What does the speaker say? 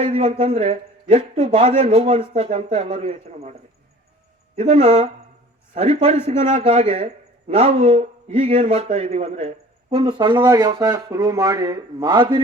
ಇದೀವಿ ಅಂತಂದ್ರೆ ಎಷ್ಟು ಬಾಧೆ ನೋವು ಅನಿಸ್ತದೆ ಅಂತ ಎಲ್ಲರೂ ಯೋಚನೆ ಮಾಡ್ರಿ. ಇದನ್ನ ಸರಿಪಡಿಸಿಕನಾಗೆ ನಾವು ಈಗ ಏನ್ ಮಾಡ್ತಾ ಇದೀವಿ ಅಂದ್ರೆ, ಒಂದು ಸಣ್ಣದಾಗಿ ವ್ಯವಸಾಯ ಶುರು ಮಾಡಿ ಮಾದರಿ.